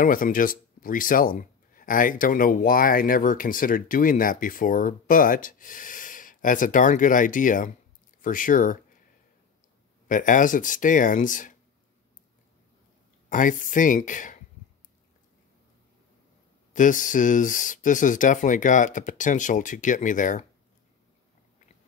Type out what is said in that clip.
With them, just resell them. I don't know why I never considered doing that before, but that's a darn good idea for sure. But as it stands, I think this has definitely got the potential to get me there.